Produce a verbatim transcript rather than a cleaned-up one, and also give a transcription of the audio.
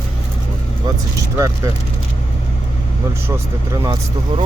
От, двадцять четверте нуль шосте тринадцятого.